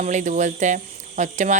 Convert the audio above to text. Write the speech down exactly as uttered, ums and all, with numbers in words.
നമ്മൾ ഇതുപോലത്തെ ഒറ്റ.